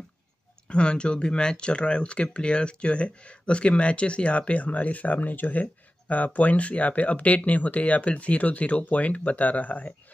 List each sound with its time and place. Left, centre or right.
0.7 s speech: left